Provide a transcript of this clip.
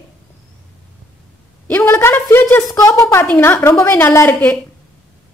இவங்களுக்கான ஃபியூச்சர் ஸ்கோப்பும் பார்த்தீங்கன்னா ரொம்பவே நல்லா இருக்கு.